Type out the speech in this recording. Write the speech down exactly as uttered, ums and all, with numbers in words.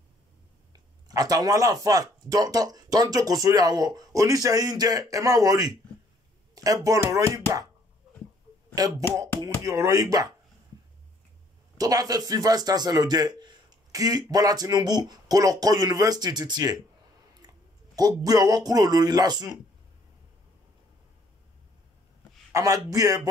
Àtàwọn aláàfáà tó ń jókòó sórí àwọ̀ oníṣẹ́ yín jẹ́, ẹ má worry, ẹ bọ́ lọ̀rọ̀ yín gbà, ẹ bọ́ òun ni ọ̀rọ̀ yín gbà. Tó bá fẹ́ fi vice chancellor jẹ, kí Bọ́lá Tinubu kó lọ kọ́ yunifásitì títí ẹ̀, kó gbé ọwọ́ kúrò lórí LASU. A máa gbé ẹbọ.